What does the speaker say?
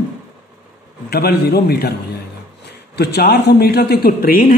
Metre हो जाएगा। तो 400 मीटर तो एक तो ट्रेन।